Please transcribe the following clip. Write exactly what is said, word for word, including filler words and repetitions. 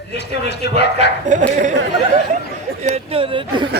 लिस्टी लिस्टी बरं का?